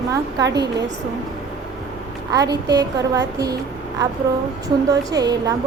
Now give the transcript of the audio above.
કાઢી લેશું. આ રીતે કરવાથી આપણો છુંદો છે એ લાંબો.